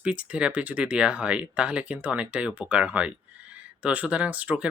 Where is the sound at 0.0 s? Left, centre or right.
Right.